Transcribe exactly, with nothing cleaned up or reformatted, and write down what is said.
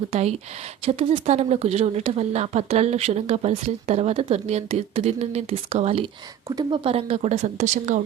చతుర్థ స్థానంలో కుజుడు ఉండటం వలన పత్రాలను క్షుణ్ణంగా పరిశీలించిన తర్వాత తుది తుది నిర్ణయం తీసుకోవాలి. కుటుంబ పరంగా కూడా సంతోషంగా.